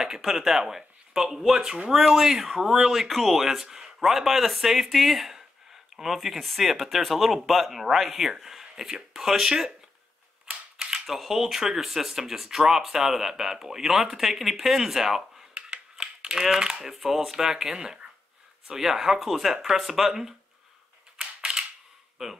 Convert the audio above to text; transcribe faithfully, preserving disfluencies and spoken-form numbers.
It, put it that way. But what's really, really cool is right by the safety, I don't know if you can see it, but there's a little button right here. If you push it, the whole trigger system just drops out of that bad boy. You don't have to take any pins out, and it falls back in there. So yeah, how cool is that? Press the button, boom.